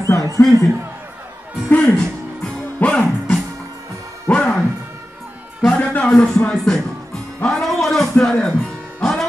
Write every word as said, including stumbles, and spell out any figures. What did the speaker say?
Side. Squeeze it. Squeeze. Hold on. Hold on. Cause them now rush my set. All I want up to them. All I